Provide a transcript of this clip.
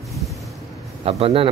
அப்போ தான்.